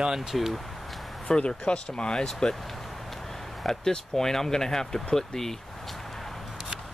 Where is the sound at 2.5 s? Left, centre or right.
Centre.